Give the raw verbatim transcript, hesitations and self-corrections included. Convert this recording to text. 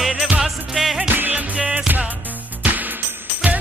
तेरे वास्ते है नीलम जैसा।